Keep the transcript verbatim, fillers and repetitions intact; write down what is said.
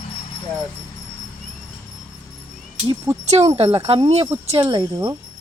ಈ ಪುಚ್ಚೆ ಉಂಟಲ್ಲ, ಕಮ್ಮಿಯ ಪುಚ್ಚೆ ಅಲ್ಲ ಇದು.